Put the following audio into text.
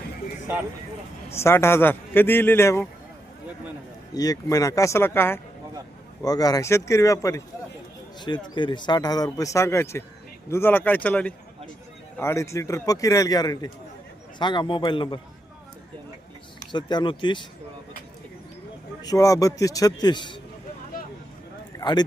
60,000. कधी इलेली आहे मग? एक महिना. कसाला काय वगार आहे? शेतकरी, व्यापारी? शेतकरी. 60,000 रुपये सांगायचे. दुधाला काय चलाली? 2.5 लिटर पक्की राहील गॅरंटी. सांगा मोबाईल नंबर. 9730163236. अडीच.